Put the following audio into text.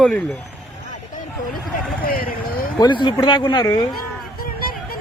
వీళ్ళు పోలీసులు ఇప్పుడు దాకా ఉన్నారు.